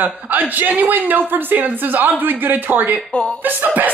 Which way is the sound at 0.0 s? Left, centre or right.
Right.